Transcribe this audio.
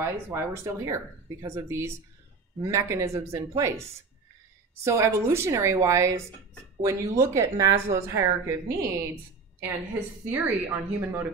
Why we're still here, because of these mechanisms in place. So evolutionary wise, when you look at Maslow's hierarchy of needs and his theory on human motivation,